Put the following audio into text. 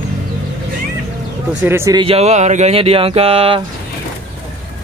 Untuk siri-siri Jawa harganya di angka